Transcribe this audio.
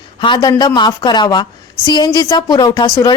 हा दंड माफ करावा. सीएनजीचा पुरवठा सुरळीत.